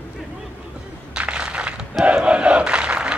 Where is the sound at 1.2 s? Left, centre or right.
Right.